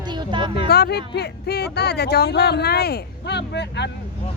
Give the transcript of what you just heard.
ก็พี่ต้าจะจองเพิ่มให้ เพิ่มไปอัน